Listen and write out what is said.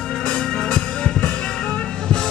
(no speech)